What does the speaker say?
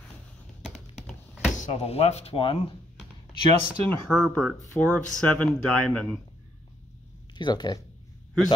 So the left one, Justin Herbert, 4 of 7 diamond. He's okay. Who's